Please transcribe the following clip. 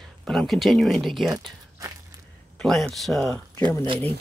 But I'm continuing to get plants germinating.